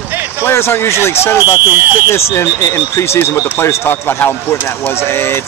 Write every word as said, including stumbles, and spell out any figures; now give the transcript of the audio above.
Players aren't usually excited about doing fitness in, in preseason, but the players talked about how important that was. It's